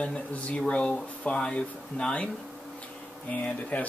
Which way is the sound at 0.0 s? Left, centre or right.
Centre.